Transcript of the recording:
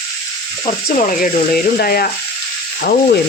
കുറച്ച് മുളകേ ഇടുള്ളൂ. എരുണ്ടായ ഔ.